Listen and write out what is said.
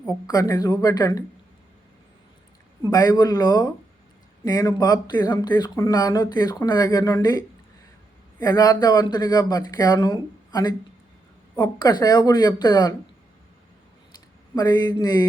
ఒక్కరిని చూపెట్టండి. బైబిల్లో నేను బాప్తీసం తీసుకున్నాను, తీసుకున్న దగ్గర నుండి యథార్థవంతునిగా బతికాను అని ఒక్క సేవకుడు చెప్తే చాలు. మరి.